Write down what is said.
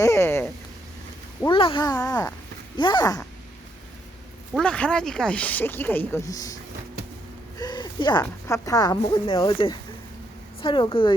올라가. 야, 올라가라니까, 이 새끼가 이거. 야, 밥 다 안 먹었네. 어제 사료 그거.